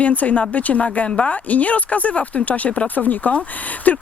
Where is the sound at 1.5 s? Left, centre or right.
Left.